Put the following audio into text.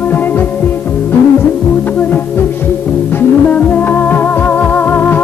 Regăsit, un început fără sfârșit și lumea mea.